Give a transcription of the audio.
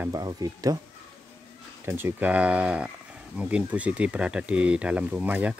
Mbak Hafidhoh, dan juga mungkin Bu Siti berada di dalam rumah ya.